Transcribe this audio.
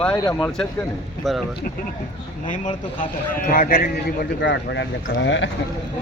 મળશે જ કે નહીં? બરાબર. નહીં મળતું ખાતર. ખાતર નથી મળતું, અઠવાડિયા.